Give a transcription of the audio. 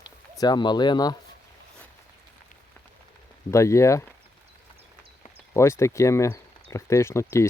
Ця малина дає ось такими практично кістями.